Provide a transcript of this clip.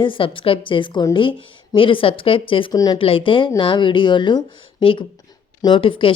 Subscribe చేసుకోండి. మీరు subscribe చేసుకున్నట్లయితే నా వీడియోలు మీకు నోటిఫికేషన్.